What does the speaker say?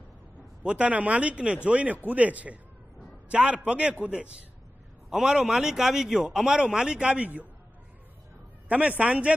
પોતાના માલિકને જોઈને કૂદે છે, ચાર પગે કૂદે છે. અમારો માલિક આવી ગયો, અમારો માલિક આવી ગયો. તમે સાંજે